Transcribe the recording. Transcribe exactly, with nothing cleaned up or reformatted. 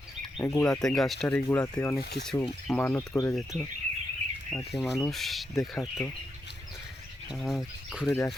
এই গোড়াতে, গাছটার এই গোড়াতে অনেক কিছু মানত করে যেত আগে মানুষ, দেখাতো। ঘুরে দেখা।